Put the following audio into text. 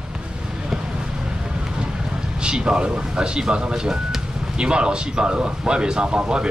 400了，来400上面吃，羊肉炉400了，无爱卖300，无爱卖。